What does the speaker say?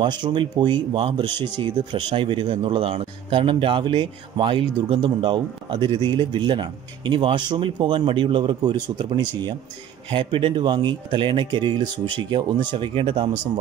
വാഷ്റൂമിൽ പോയി വാ ബ്രഷ് ചെയ്ത് ഫ്രഷായി വരിക എന്നുള്ളതാണ്. കാരണം രാവിലെ വായിൽ ദുർഗന്ധമുണ്ടാവും, അത് രതിയിലെ വില്ലനാണ്. ഇനി വാഷ്റൂമിൽ പോകാൻ മടിയുള്ളവർക്ക് ഒരു സൂത്രപ്പണി ചെയ്യാം. ഹാപ്പിഡെന്റ് വാങ്ങി തലയണയ്ക്കരികിൽ സൂക്ഷിക്കുക. ഒന്ന് ശവയ്ക്കേണ്ട താമസം.